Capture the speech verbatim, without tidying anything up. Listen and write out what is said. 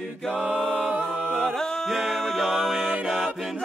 Go. But up, yeah, we're going up in